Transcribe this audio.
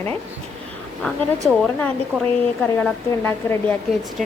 അങ്ങനെ ചോറിന് ആൻറ്റി കുറേ കറികളൊക്കെ ഉണ്ടാക്കി റെഡിയാക്കി വെച്ചിട്ടുണ്ട്.